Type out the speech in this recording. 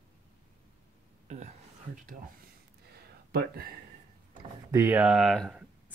Hard to tell. But the